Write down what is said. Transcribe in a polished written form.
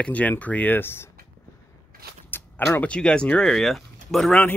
Second gen Prius. I don't know about you guys in your area, but around here.